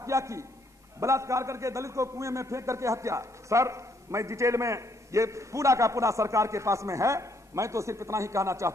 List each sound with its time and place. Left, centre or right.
0.0 s a man's voice: right